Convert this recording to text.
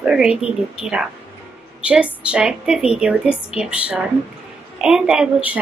Already looked it up. Just check the video description and I will try.